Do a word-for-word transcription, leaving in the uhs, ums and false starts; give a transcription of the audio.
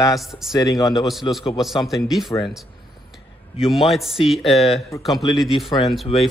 Last setting on the oscilloscope was something different, you might see a completely different